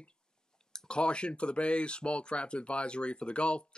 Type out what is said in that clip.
Caution for the Bay, small craft advisory for the Gulf.